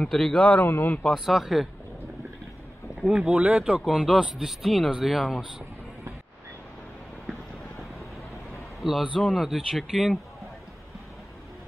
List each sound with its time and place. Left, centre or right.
0.0 s a man's voice: centre
0.7 s speech: left
1.1 s speech: centre
3.0 s speech: centre
3.3 s speech: right; by 5.4 s centre
8.8 s speech: centre